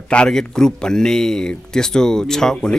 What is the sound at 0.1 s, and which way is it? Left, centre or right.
A man's voice, centre.